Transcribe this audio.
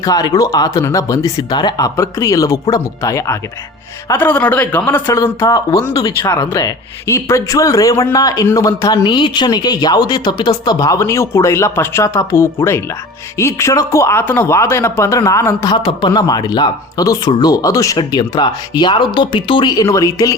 ಅಧಿಕಾರಿಗಳು ಆತನನ್ನ ಬಂಧಿಸಿದ್ದಾರೆ. ಆ ಪ್ರಕ್ರಿಯೆ ಎಲ್ಲವೂ ಕೂಡ ಮುಕ್ತಾಯ ಆಗಿದೆ. ಅದರ ನಡುವೆ ಗಮನ ಸೆಳೆದಂತಹ ಒಂದು ವಿಚಾರ ಅಂದ್ರೆ, ಈ ಪ್ರಜ್ವಲ್ ರೇವಣ್ಣ ಎನ್ನುವಂತಹ ನೀಚನಿಗೆ ಯಾವುದೇ ತಪ್ಪಿತಸ್ಥ ಭಾವನೆಯೂ ಕೂಡ ಇಲ್ಲ, ಪಶ್ಚಾತ್ತಾಪವೂ ಕೂಡ ಇಲ್ಲ. ಈ ಕ್ಷಣಕ್ಕೂ ಆತನ ವಾದ ಏನಪ್ಪಾ ಅಂದ್ರೆ, ನಾನಂತಹ ತಪ್ಪನ್ನ ಮಾಡಿಲ್ಲ, ಅದು ಸುಳ್ಳು, ಅದು ಷಡ್ಯಂತ್ರ, ಯಾರದ್ದೋ ಪಿತೂರಿ ಎನ್ನುವ ರೀತಿಯಲ್ಲಿ.